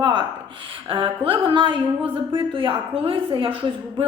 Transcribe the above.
Коли вона його запитує, а коли це я щось губила,